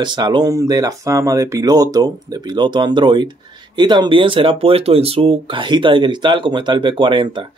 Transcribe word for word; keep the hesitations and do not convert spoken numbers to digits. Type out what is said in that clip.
Salón de la Fama de piloto, de piloto Android. Y también será puesto en su cajita de cristal como está el V cuarenta.